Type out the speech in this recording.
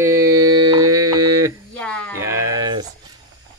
Yes. Yes.